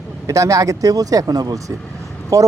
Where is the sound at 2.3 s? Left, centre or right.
Right.